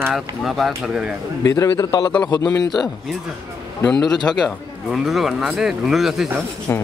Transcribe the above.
नपाएर फर्केर गएको। भित्रभित्र तल तल खोज्नु मिल्छ? मिल्छ। ढुन्डुरो छ क्या? ढुन्डुरो भन्नाले ढुन्डुरो जस्तै छ।